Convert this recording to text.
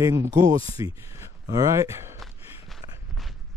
Ngosi. All right.